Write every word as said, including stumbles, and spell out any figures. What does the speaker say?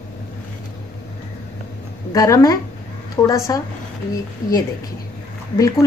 गरम है थोड़ा सा, ये, ये देखें बिल्कुल।